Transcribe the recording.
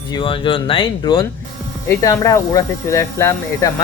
G109 drone. এটা আমরা উড়াতে চলে আসলাম। এটা।